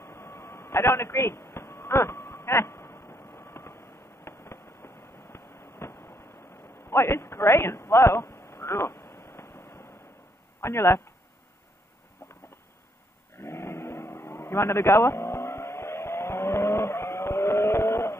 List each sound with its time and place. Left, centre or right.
0.0 s vehicle: left
1.5 s a sound: left
10.6 s speech: left
13.4 s vehicle: left